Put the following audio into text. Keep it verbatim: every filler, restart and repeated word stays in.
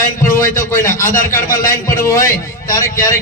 Line પડવું હોય તો, કોઈના આધાર કાર્ડમાં લાઈન પડવું હોય ત્યારે ક્યારેક.